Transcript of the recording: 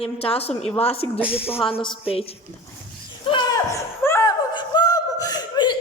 Часом Івасик дуже погано спить. Мамо, мамо,